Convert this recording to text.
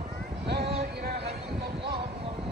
لا إله إلا الله.